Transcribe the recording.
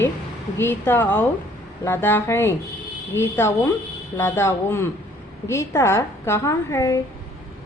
Geetha और लता है. கீதாவும் லதாவும். Geetha கஹான் high?